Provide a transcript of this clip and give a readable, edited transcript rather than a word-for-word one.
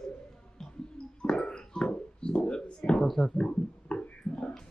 Service.